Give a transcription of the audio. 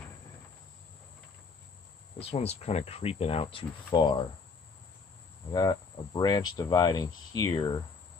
This one's kind of creeping out too far. I got a branch dividing here.